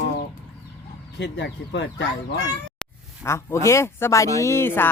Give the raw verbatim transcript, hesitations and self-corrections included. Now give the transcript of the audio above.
คิดอยากสิเปิดใจบ่นี่ เอาโอเคสบายดีสา